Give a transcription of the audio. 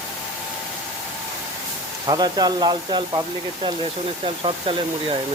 সাদা চাল, লাল চাল, পাবলিকের চাল, রেশনের চাল, সব চালের মুড়ি হয়।